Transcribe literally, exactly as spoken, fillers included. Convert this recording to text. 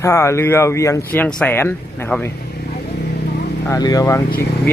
ท่าเรือเวียงเชียงแสนนะครับนี่ ท่าเรือวังชิเวียง